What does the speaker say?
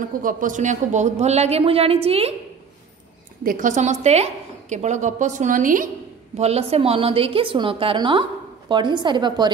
ଗପ ଶୁଣିବାକୁ ବହୁତ ଭଲ ଲାଗେ, ମୁଁ ଜାଣିଛି। ଦେଖ ସମସ୍ତେ, କେବଳ ଗପ ଶୁଣନି, ଭଲସେ ମନ ଦେଇକି ଶୁଣ, କାରଣ ପଢ଼ି ସାରିବା ପରେ।